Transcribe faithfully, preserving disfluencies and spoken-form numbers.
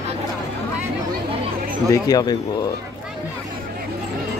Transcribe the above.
देखिए आप एक बार।